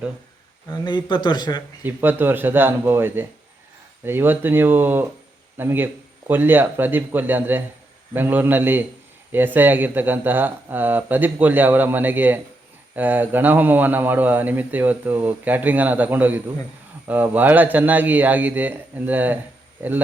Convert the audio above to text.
ಒಂದು 20 ವರ್ಷ. 20 ವರ್ಷದ ಅನುಭವ ಇದೆ. ಅಂದರೆ ಇವತ್ತು ನೀವು ನಮಗೆ ಕೊಲ್ಯ, ಪ್ರದೀಪ್ ಕೊಲ್ಯ, ಅಂದರೆ ಬೆಂಗಳೂರಿನಲ್ಲಿ SI ಆಗಿರ್ತಕ್ಕಂತಹ ಪ್ರದೀಪ್ ಕೊಲ್ಯ ಅವರ ಮನೆಗೆ ಗಣಹೋಮವನ್ನು ಮಾಡುವ ನಿಮಿತ್ತ ಇವತ್ತು ಕ್ಯಾಟ್ರಿಂಗನ್ನು ತಗೊಂಡೋಗಿದ್ದು. ಬಹಳ ಚೆನ್ನಾಗಿ ಆಗಿದೆ. ಅಂದರೆ ಎಲ್ಲ.